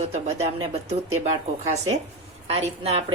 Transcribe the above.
તો બદામને બધું જ તે બાળકો ખાશે. આ રીતના આપણે.